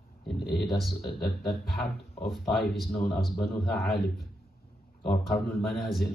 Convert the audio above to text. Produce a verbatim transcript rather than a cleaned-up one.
And that's, that, that part of Taif is known as Banu Tha'alib or Qarnul Manazil.